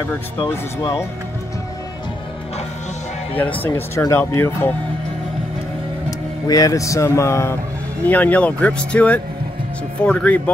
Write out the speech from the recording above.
Xposed as well. Yeah, this thing has turned out beautiful. We added some neon yellow grips to it, some 4-degree